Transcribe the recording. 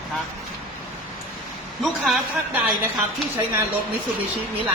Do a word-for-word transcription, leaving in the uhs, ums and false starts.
ครับ ลูกค้าท่านใดนะครับที่ใช้งานรถ Mitsubishi Mirage.